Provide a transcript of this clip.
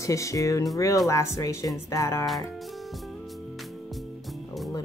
Tissue and real lacerations that are a little